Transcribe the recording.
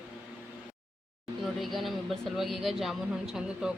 ನೋಡ್ರಿ, ಈಗ ನಮ್ಮಿಬ್ಬರ ಸಲುವಾಗಿ ಈಗ ಜಾಮೂನ್ ಹಣ್ಣು ಚಂದ.